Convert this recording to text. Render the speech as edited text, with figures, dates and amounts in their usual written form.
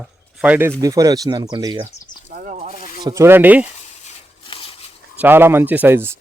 5 days before వచ్చింది అనుకోండి ఇక. సో చూడండి, చాలా మంచి సైజ్.